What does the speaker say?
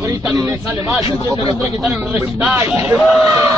Gritan y le sale mal, se sienten los tres que están en un recital.